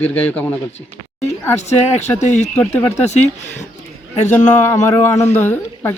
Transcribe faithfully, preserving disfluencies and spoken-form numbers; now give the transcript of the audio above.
দীর্ঘায়ু কামনা করছি। আসছে, একসাথে ঈদ করতে পারতেছি, এর জন্য আমারও আনন্দ।